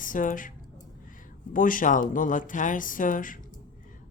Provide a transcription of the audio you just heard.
Ör. Boşal, dola, ters ör.